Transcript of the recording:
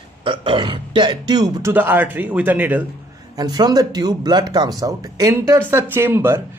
Tube to the artery with a needle, and from the tube blood comes out, enters the chamber.